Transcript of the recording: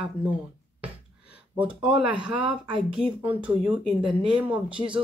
Have none. But all I have, I give unto you in the name of Jesus.